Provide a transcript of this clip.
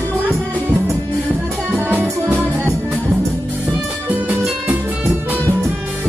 (no speech)